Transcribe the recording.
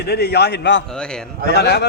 ด้วยดิย้อยเห็นป่ะ เออเห็น เดี๋ยวก่อนนะ